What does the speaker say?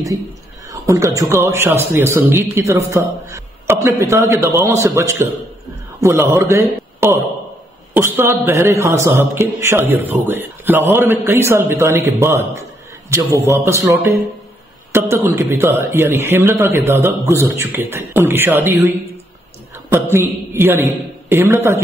थी। उनका झुकाव शास्त्रीय संगीत की तरफ था। अपने पिता के दबावों से बचकर वो लाहौर गए और उस्ताद बहरे खान साहब के शागिर्द हो गए। लाहौर में कई साल बिताने के बाद जब वो वापस लौटे तब तक उनके पिता यानी हेमलता के दादा गुजर चुके थे। उनकी शादी हुई। पत्नी यानी हेमलता की।